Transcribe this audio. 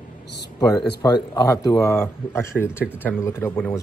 But it's probably, I'll have to actually take the time to look it up when it was